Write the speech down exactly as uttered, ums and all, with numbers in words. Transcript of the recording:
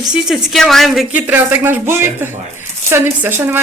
Всі цяцьки маємо, які треба, так наш бумік. Ще немає. Ще не все, ще немає.